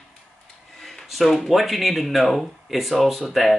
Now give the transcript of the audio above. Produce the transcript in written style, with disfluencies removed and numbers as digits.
So what you need to know is also that